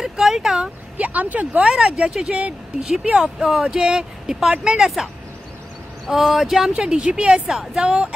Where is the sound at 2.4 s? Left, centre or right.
Right.